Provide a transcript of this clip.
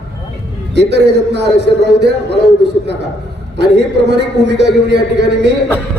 इतर ह्याच्यातनं आरक्षण राहू द्या, मला ओबीसीत नका. आणि ही प्रमाणिक भूमिका घेऊन या ठिकाणी मी.